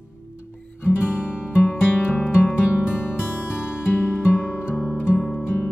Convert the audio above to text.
(no speech)